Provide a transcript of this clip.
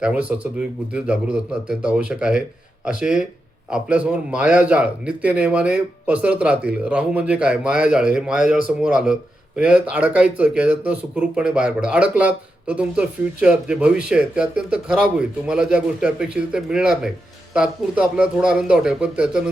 त्यामुळे सतत बुद्धी जागृत असणं अत्यंत आवश्यक आहे. असे आपल्यासमोर मायाजाळ नित्यनियमाने पसरत राहतील. राहू म्हणजे काय? मायाजाळ. हे मायाजाळ समोर आलं म्हणजे यात अडकायचं की याच्यातनं सुखरूपपणे बाहेर पडा. अडकलात तर तुमचं फ्युचर, जे भविष्य आहे ते अत्यंत खराब होईल. तुम्हाला ज्या गोष्टी अपेक्षित आहेत त्या मिळणार नाही. तात्पुरता आपल्याला थोडा आनंद वाटेल, पण त्याच्यानंतर.